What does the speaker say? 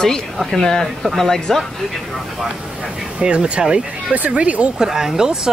See, I can put my legs up. Here's my telly. But it's a really awkward angle, so.